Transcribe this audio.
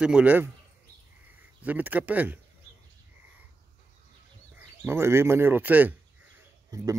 שימו לב, זה מתקפל. ואם אני רוצה.